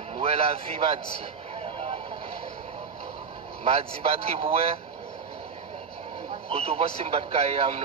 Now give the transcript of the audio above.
Ou wè lavi Madi. Madi Patrick ou wè. Kote ou panse m pa t ka ye a m.